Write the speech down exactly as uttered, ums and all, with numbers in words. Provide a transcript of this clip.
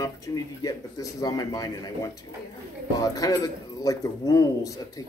Opportunity yet, but this is on my mind and I want to. Uh, kind of the, like the rules of taking.